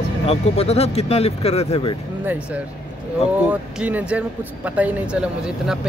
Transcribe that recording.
आपको पता था आप कितना लिफ्ट कर रहे थे वेट? नहीं सर, वो clean and jerk में कुछ पता ही नहीं चला मुझे, इतना।